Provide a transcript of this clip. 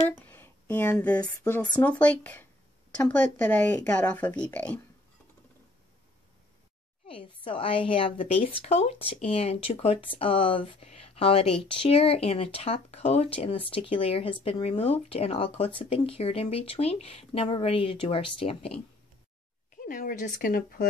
And this little snowflake template that I got off of eBay. Okay, so I have the base coat and two coats of Holiday Cheer and a top coat, and the sticky layer has been removed and all coats have been cured in between. Now we're ready to do our stamping. Okay, now we're just going to put